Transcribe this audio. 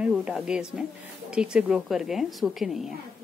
Root आगे इसमें ठीक से ग्रो कर गए हैं, सूखे नहीं हैं।